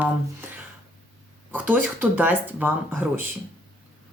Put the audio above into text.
Хтось, хто дасть вам гроші.